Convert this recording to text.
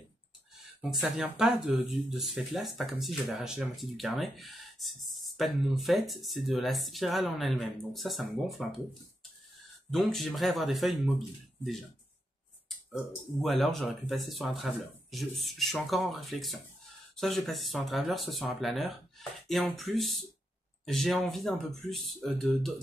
Donc ça vient pas de ce fait-là, c'est pas comme si j'avais arraché la moitié du carnet. C'est pas de mon fait, c'est de la spirale en elle-même. Donc ça, ça me gonfle un peu. Donc j'aimerais avoir des feuilles mobiles, déjà. Ou alors j'aurais pu passer sur un traveler. Je suis encore en réflexion. Soit je vais passer sur un traveler, soit sur un planeur. Et en plus, j'ai envie d'un peu plus.